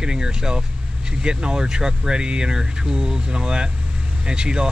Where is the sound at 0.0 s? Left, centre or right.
Right.